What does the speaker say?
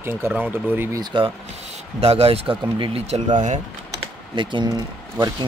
कर रहा हूँ तो डोरी भी इसका धागा इसका कम्प्लीटली चल रहा है, लेकिन वर्किंग।